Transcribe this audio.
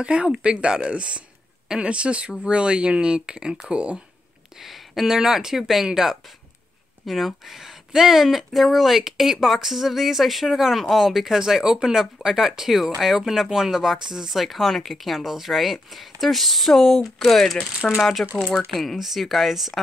Look at how big that is. And it's just really unique and cool. And they're not too banged up, you know. Then there were like 8 boxes of these. I should have got them all because I got 2. I opened up one of the boxes. It's like Hanukkah candles, right? They're so good for Magical Workings, you guys.